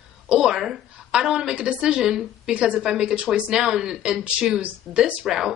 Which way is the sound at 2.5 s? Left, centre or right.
Right.